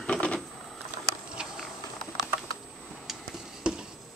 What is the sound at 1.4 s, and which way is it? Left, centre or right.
Patter, centre.